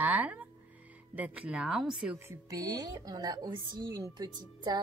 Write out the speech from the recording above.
D'être là, on s'est occupé. On a aussi une petite table.